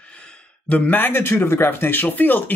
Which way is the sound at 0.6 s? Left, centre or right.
Left.